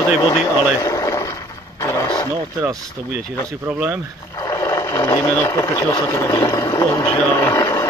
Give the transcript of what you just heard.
Tej vody, ale teraz to bude tiež asi problém. Uvidíme, no pokrčilo sa to, takže bohužiaľ.